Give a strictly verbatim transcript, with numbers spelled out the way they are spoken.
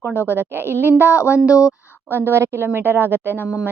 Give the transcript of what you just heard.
ಹೋಗೋದಕ್ಕೆ. ಇಲ್ಲಿಂದ ಒಂದು ಒಂದೂವರೆ ಕಿಲೋಮೀಟರ್ ಆಗುತ್ತೆ ನಮ್ಮ.